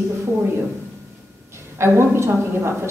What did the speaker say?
Before you. I won't be talking about